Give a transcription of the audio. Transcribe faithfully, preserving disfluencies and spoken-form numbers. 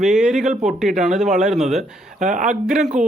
വേരുകൾ പൊട്ടിയിട്ടാണ് ഇത് വളരുന്നത്. ആ, അഗ്രം.